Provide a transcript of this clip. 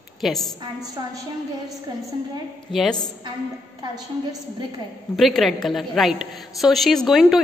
Yes. And strontium gives crimson red. Yes. And calcium gives brick red. Brick red color, yes. Right. So she is going to